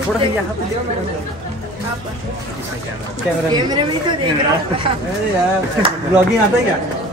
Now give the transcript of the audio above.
थोड़ा सा यहाँ पे देखो। कैमरे में तो देख रहा हूँ। अरे यार, ब्लॉगिंग आता है क्या?